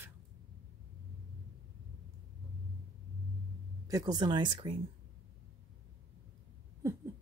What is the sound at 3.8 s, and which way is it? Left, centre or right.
Speech, centre.